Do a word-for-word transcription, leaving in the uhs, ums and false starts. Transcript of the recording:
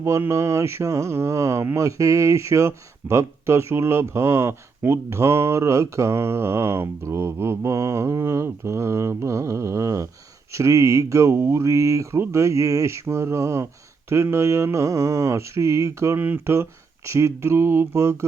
భవనాశ మహేశ భక్త సులభ ఉద్ధారక శ్రీ గౌరీ హృదయేశ్వర త్రినయన శ్రీకంఠ చిద్రూపక.